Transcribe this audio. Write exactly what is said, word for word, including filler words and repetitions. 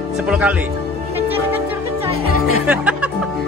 Sepuluh kali. Kecil, kecil, kecil.